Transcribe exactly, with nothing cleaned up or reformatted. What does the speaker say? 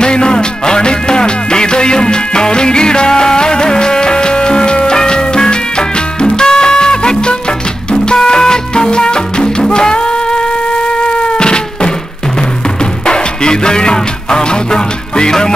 நான் அணைத்தால் இதயம் நொறுங்கிடாத. ஆகட்டும் பார்க்கலாம் வா. இதழில் அமுதம் தினம்.